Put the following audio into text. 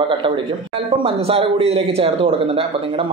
കട്ട പിടിക്കും. അല്പം പഞ്ചസാര കൂടി ഇതിലേക്ക് ചേർത്ത് കൊടുക്കുന്നുണ്ട്. അപ്പോൾ നിങ്ങളുടെ